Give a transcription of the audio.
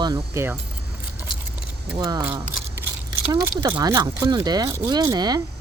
놓을게요. 와, 생각보다 많이 안 컸는데 의외네.